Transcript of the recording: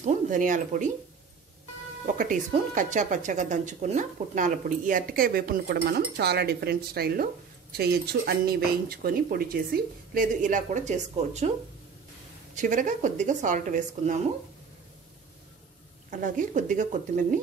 Spoon ధనియాల పొడి, 1 tea spoon కచ్చా పచ్చగా దంచుకున్న పుట్నాల పొడి. ఈ అరటికాయ వేపును కూడా మనం చాలా డిఫరెంట్ స్టైల్లో చేయొచ్చు. అన్నీ వేయించుకొని పొడి చేసి, లేదు ఇలా కూడా చేసుకోవచ్చు. చివరగా కొద్దిగా సాల్ట్ వేసుకుందాము. అలాగే కొద్దిగా కొత్తిమీరని.